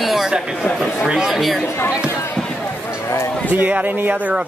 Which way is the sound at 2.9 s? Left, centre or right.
Left.